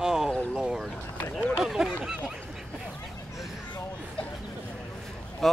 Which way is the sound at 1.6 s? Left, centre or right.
Centre.